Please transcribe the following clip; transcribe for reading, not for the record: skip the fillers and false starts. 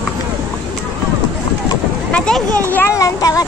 ما تجري يلا انت.